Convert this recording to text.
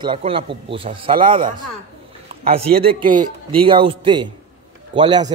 Con las pupusas saladas. Ajá. Así es de que diga usted cuál es.